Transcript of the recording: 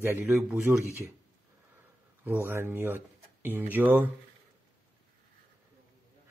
دلیلای بزرگی که روغن میاد اینجا.